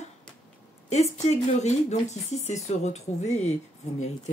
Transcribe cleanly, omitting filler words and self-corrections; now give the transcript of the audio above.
Espièglerie, donc ici c'est se retrouver et vous méritez.